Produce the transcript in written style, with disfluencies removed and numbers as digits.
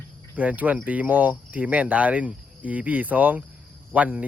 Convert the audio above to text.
เพื่อนชวนตีหม้อที่แมนดาริน EP 2วัน